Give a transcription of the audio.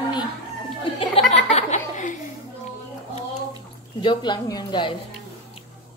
Joke lang yun, guys.